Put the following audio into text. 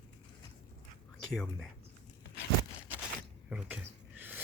귀엽네. 이렇게.